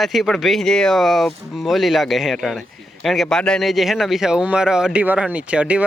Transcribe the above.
પણ ભીં જે ઓલી લાગે હે અટાણે, કારણ કે પાડાને જે હે ને બિચારા ઉંમર 2.5 વર્ષની જ છે, 2.5.